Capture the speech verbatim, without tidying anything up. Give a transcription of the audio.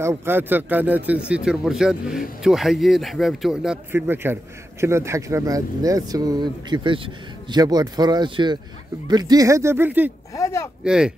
أوقات قناة زيتون مرجان تحيي الحباب تاعنا في المكان. كنا ضحكنا مع الناس وكيفاش جابوا هاد الفراش بلدي، هذا بلدي. هذا. إيه.